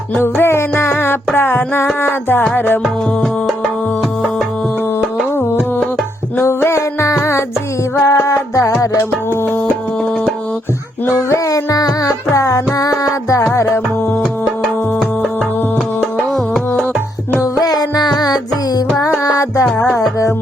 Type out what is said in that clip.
నువ్వే నా ప్రాణాధారము, నువ్వే నా జీవాధారము, నువ్వే నా ప్రాణాధారము, నువ్వే నా జీవాధారము.